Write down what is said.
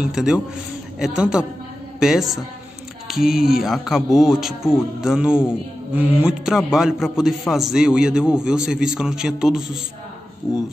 Entendeu? É tanta peça que acabou, tipo, dando muito trabalho para poder fazer. Eu ia devolver o serviço que eu não tinha todos os